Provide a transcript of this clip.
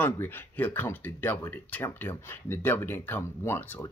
Hungry, here comes the devil to tempt him. And the devil didn't come once or